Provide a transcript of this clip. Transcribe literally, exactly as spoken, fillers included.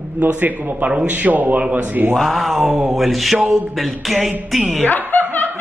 No sé, como para un show o algo así. ¡Wow! El show del K-Team.